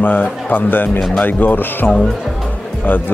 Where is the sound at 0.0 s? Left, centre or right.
Left.